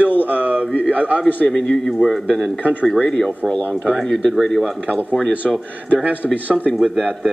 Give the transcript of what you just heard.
Obviously, I mean, you've been in country radio for a long time. Right. You did radio out in California, so there has to be something with that.